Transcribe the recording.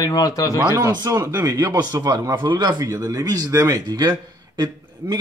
In un'altra società. Ma non sono, io posso fare una fotografia delle visite mediche e